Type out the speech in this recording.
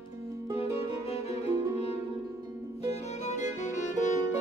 (no speech)